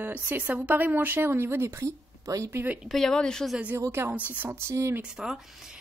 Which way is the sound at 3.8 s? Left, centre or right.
Right.